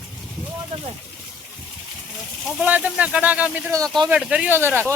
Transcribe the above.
જુઓ તમે, સંભળાય તમને કડાકા મિત્રો, તો કોમેન્ટ કર્યો જરા.